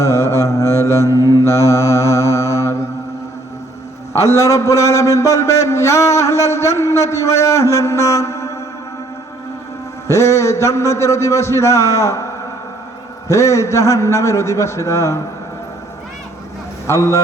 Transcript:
আহলান নার। আল্লাহ রাব্বুল আলামিন বলবেন, ইয়া আহলাল জান্নাতি ওয়া ইয়া আহলান নার, হে জান্নাতের অধিবাসীরা, হে জাহান্নামের অধিবাসীরা, আল্লাহ।